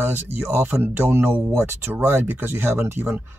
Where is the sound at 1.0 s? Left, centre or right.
Right.